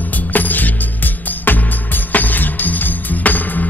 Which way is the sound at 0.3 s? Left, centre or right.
Left.